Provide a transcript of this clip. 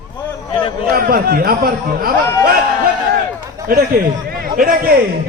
আবার কি, আবার কি, আবার এটা কে, এটা কে?